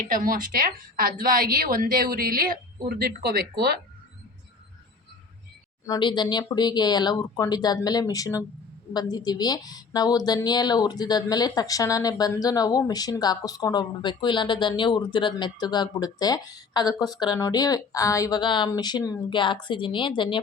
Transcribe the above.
Item ಅಷ್ಟೇ ಹದವಾಗಿ ಒಂದೇ ಉರಿಲಿ ಹುರಿದಿಟ್ಕೋಬೇಕು. ನೋಡಿ, ಧನಿಯಾ ಪುಡಿಗೆ ಎಲ್ಲ ಹುರ್ಕೊಂಡಿದ್ದಾದಮೇಲೆ ಮಿಷಿನಿಗೆ ಬಂದಿದ್ದೀವಿ ನಾವು. ಧನಿಯಾ ಎಲ್ಲ ಹುರಿದಿದ್ದಾದ್ಮೇಲೆ ತಕ್ಷಣವೇ ಬಂದು ನಾವು ಮಿಷಿನ್ಗೆ ಹಾಕಿಸ್ಕೊಂಡು ಹೋಗ್ಬಿಡ್ಬೇಕು. ಇಲ್ಲಾಂದರೆ ಧನಿಯಾ ಹುರಿದಿರೋದು ಮೆತ್ತಗಾಗ್ಬಿಡುತ್ತೆ. ಅದಕ್ಕೋಸ್ಕರ ನೋಡಿ, ಇವಾಗ ಮಿಷಿನ್ಗೆ ಹಾಕ್ಸಿದ್ದೀನಿ ಧನಿಯಾ.